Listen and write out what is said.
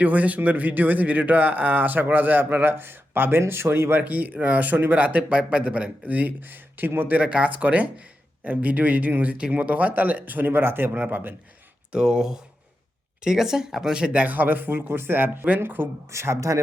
হয়েছে, সুন্দর ভিডিও হয়েছে। ভিডিওটা আশা করা যায় আপনারা পাবেন শনিবার কি শনিবার রাতে পাইতে পারেন, যদি ঠিকমতো এরা কাজ করে, ভিডিও এডিটিং যদি ঠিকমতো হয় তাহলে শনিবার রাতে আপনারা পাবেন। তো ঠিক আছে, আপনাদের সাথে দেখা হবে ফুল কোর্সে। আর খুব সাবধানে।